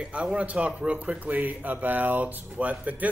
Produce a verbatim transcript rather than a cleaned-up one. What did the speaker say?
I want to talk real quickly about what the